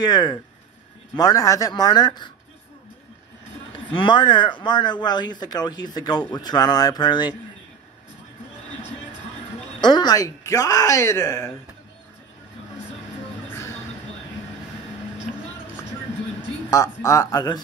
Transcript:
Here. Marner has it. Marner. Marner, well, he's the GOAT. He's the GOAT with Toronto, apparently. Oh my god! I guess.